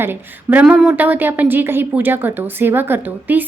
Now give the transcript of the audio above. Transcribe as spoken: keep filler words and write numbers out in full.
चालेल. ब्रह्ममुहूर्तावरती आपण जी काही पूजा करतो, सेवा करतो, ती.